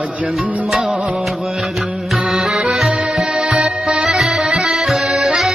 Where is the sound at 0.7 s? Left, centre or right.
Centre.